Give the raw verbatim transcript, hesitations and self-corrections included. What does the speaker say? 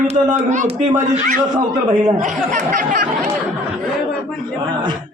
नाव घेऊन ती माझी तुझं सावतर बहीण आहे.